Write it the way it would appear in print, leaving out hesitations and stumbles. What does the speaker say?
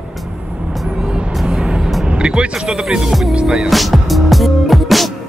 Приходится что-то придумывать постоянно.